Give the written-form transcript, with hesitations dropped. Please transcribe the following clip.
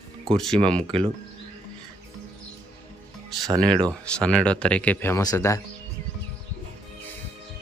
ખુરશીમાં મૂકેલું સનેડો, સનેડો તરીકે ફેમસ હતા.